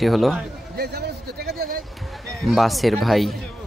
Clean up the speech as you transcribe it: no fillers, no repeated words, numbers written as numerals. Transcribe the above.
হলো বাসের ভাই।